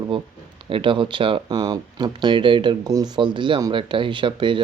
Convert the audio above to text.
এটা হচ্ছে আপনার এটার গুণফল দিলে আমরা একটা হিসাব পেয়ে যাব।